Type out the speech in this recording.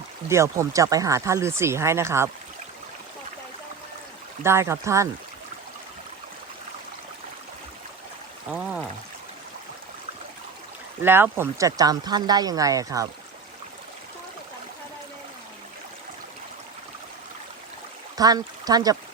เดี๋ยวผมจะไปหาท่านฤาษีให้นะครับ ขอบใจเจ้ามาก ได้ครับท่านอ๋อแล้วผมจะจำท่านได้ยังไงอะครับ เจ้าจะจำข้าได้แน่นอน ท่านจะ